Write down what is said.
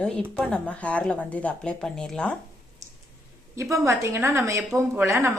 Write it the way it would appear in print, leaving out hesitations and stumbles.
இப்போ நம்ம ஹேரில் வந்து இதை அப்ளை பண்ணிடலாம். இப்போ பார்த்தீங்கன்னா நம்ம எப்பவும் போல் நம்ம